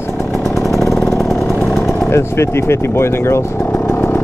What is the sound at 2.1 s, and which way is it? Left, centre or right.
Speech, left.